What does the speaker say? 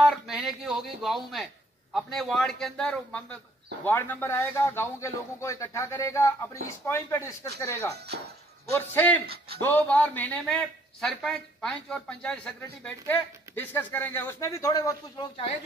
महीने की होगी गांव में, अपने वार्ड के अंदर वार्ड मेंबर आएगा, गांव के लोगों को इकट्ठा करेगा, अपने इस पॉइंट पे डिस्कस करेगा। और सेम 2 बार महीने में सरपंच, पंच और पंचायत सेक्रेटरी बैठ के डिस्कस करेंगे। उसमें भी थोड़े बहुत कुछ लोग चाहे।